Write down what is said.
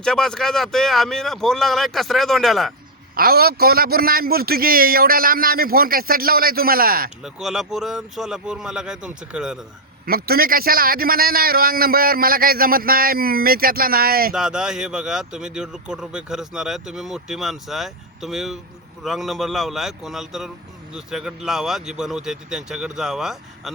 बाज काय जाते, आम्ही ना फोन लागलाय कसऱ्या दोंड्याला. अहो, कोल्हापूर आम्ही बोलतो की, एवढ्या लांब ना आम्ही फोन कशासाठी लावलाय तुम्हाला? म्हटलं कोल्हापूर आणि सोलापूर, मला काय तुमचं कळलं ना. मग तुम्ही कशाला आधी म्हणाय नाही रॉंग नंबर, मला काही जमत नाही, मी त्यातला नाही. दादा, हे बघा, तुम्ही 1.5 कोटी रुपये खर्चणार आहे, तुम्ही मोठी माणसं आहे, तुम्ही रॉंग नंबर लावलाय. कोणाला तर दुसऱ्याकडे लावा, जी बनवते ती त्यांच्याकडे जावा आणि.